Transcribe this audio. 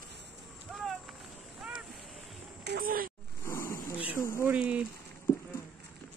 Suburi.